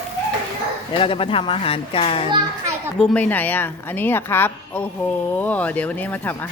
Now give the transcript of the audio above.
เดี๋ยวเราจะมาทำอาหารกัน บุมไปไหนอ่ะ อันนี้อะครับ โอ้โห เดี๋ยววันนี้มาทำอา